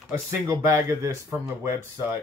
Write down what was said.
A single bag of this from the website.